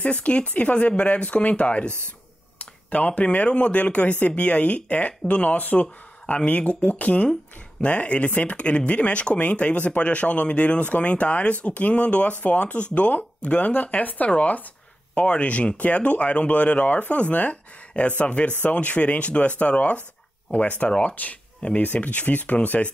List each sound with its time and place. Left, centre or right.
0.0 s speech: left
2.6 s a sound: left
3.3 s speech: left
21.5 s speech: left
21.8 s speech: left